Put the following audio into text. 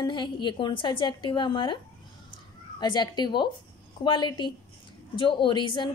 है, ये कौन सा एडजेक्टिव है हमारा? Adjective of quality. जो ओरिजिन।